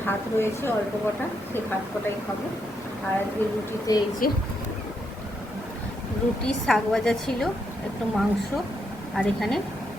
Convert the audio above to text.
ভাত রয়েছে অল্প কটা, সেই ভাত কটাই খাবো। আর আজকে রুটিতে এই যে রুটি শাক ভাজা ছিল, একটু মাংস, আর এখানে।